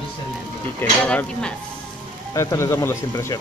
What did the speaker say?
Y que no, ahorita les damos las impresiones.